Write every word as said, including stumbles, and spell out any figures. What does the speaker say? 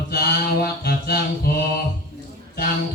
สาวกสังโฆ สัง